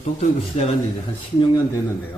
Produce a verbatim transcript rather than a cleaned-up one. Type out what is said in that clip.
독도연구 시작한 지 이제 한 십육 년 됐는데요.